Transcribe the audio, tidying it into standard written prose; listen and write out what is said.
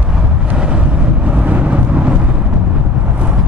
(no speech)